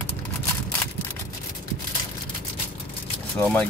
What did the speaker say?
So my